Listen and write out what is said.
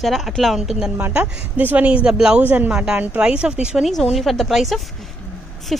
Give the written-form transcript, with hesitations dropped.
అట్లా ఉంటుందన్నమాట. This one is the blouse అనమాట. And price of this one is only for the price of